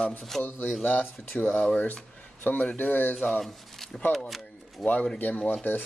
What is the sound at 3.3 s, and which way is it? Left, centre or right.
Speech, centre.